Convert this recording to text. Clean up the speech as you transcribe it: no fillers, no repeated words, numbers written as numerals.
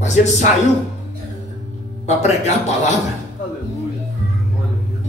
Mas ele saiu para pregar a palavra. Aleluia.